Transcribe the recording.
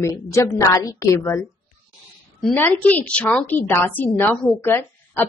में जब नारी केवल नर की इच्छाओं की दासी न होकर।